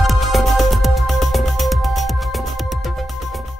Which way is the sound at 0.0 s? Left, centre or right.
Centre.